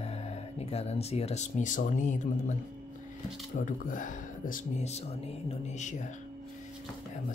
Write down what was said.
Ini garansi resmi Sony teman-teman. Produk resmi Sony Indonesia. Ya,